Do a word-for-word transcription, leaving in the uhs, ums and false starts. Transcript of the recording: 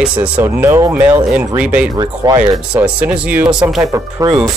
So no mail-in rebate required. So as soon as you have some type of proof